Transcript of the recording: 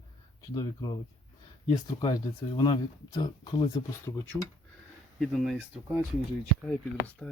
Чудові кролики. Є струкач для цього. Ця кролиця по струкачу. Є до неї струкач, він вже її чекає, підростає.